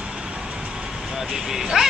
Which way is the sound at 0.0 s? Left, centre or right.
Right.